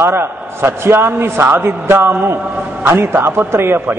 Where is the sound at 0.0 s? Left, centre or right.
Right.